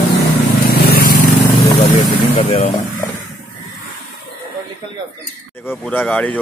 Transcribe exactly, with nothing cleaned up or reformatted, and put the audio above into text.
देखो अभी फिटिंग कर दे रहा हूँ मैं। देखो पूरा गाड़ी जो।